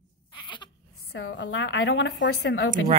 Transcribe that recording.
So allow, I don't want to force him open.